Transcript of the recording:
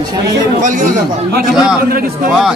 3, 4, 5।